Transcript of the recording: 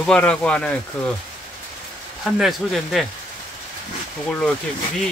누바라고 하는 그 판넬 소재인데 이걸로 이렇게 위